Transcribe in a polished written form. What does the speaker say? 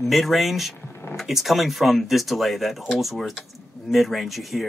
Mid-range, it's coming from this delay, that Holzworth mid-range you hear.